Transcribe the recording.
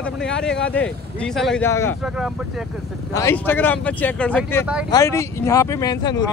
अपने यार एक आधे जी सा लग जाएगा। इंस्टाग्राम पर चेक कर सकते हैं। हाँ, इंस्टाग्राम पर चेक कर सकते हैं। आईडी यहाँ पे मेंशन हो रही।